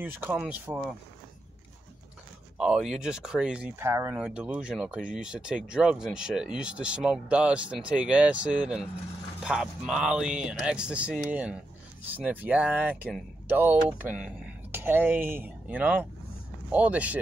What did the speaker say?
Comes for, oh, you're just crazy, paranoid, delusional because you used to take drugs and shit. You used to smoke dust and take acid and pop Molly and ecstasy and sniff yak and dope and K, you know? All this shit.